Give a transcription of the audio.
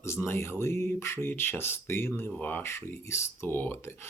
З найглибшої частини вашої істоти.